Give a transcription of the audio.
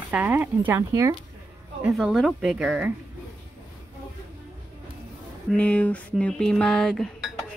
Set, and down here is a little bigger. New Snoopy mug.